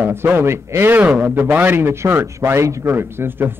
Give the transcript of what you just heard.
So the error of dividing the church by age groups is just